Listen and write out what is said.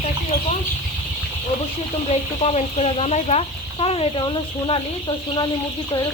কীরকম অবশ্যই তোমরা একটু কমেন্ট করে জানাইবা, কারণ এটা হলো সোনালি। তো সোনালি মুরগি তো।